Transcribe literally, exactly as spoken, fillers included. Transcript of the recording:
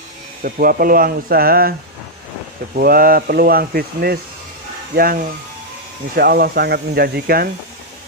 Sebuah peluang usaha, sebuah peluang bisnis yang insya Allah sangat menjanjikan.